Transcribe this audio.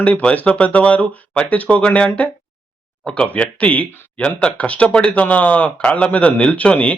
వయసులో పెద్దవారు, పట్టించుకోకండి అంటే, ఒక వ్యక్తి ఎంత కష్టపడి తన కాళ్ళ మీద నిల్చొని.